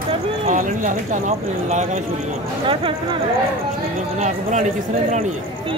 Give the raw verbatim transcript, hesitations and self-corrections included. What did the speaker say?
खा लेनी ला चाना प्लेन लाया कर छुरियां छुरियां बना के बनानी किस तरह बनानी है?